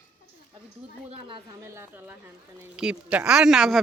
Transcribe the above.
আমি দুধ মুধ আনা ঝামেলা টালা হ্যান ত্যান। কিপটা আর না।